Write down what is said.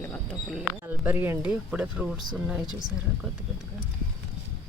మొత్తం ఫుల్గా. మల్బరీ అండి, ఇప్పుడే ఫ్రూట్స్ ఉన్నాయి చూసారా కొద్ది కొద్దిగా.